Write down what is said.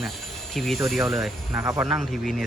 เนี่ยทีวีตัวเดียวเลยนะครับพอนั่งทีวีเนี่ย